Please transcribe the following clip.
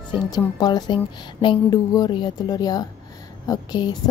Sing jempol sing neng dhuwur ya, dulur ya. Oke.